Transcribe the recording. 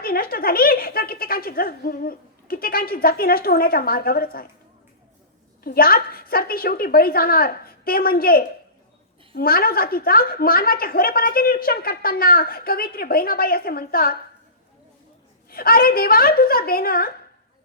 नष्ट झाली तर कित्येकांची जाती नष्ट होण्याच्या मार्गावरच आहे. याच सरती शेवटी बळी जाणार ते म्हणजे मानव जातीचा. मानवाच्या होरेपणाचे निरीक्षण करताना कवयित्री बहिणाबाई असे म्हणतात, अरे देवा, तुझा देणं.